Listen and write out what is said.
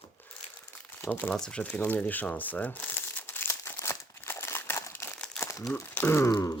No, Polacy przed chwilą mieli szansę.